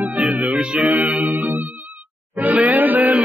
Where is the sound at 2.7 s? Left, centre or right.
Right.